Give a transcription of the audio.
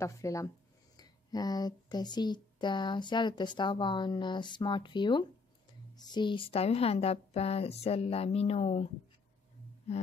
Tahvlile. Et siit seadetest avan Smart View, siis ta ühendab selle minu.